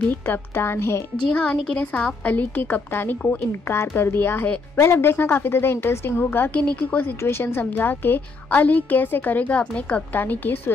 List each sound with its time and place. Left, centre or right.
0.1 s a woman's voice: left
1.3 s a woman's voice: centre